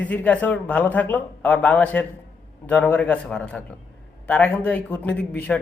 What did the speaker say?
কাছেও ভালো থাকলো, আবার বাংলাদেশের জনগণের কাছে ভালো থাকলো। তারা কিন্তু এই কূটনৈতিক বিষয়।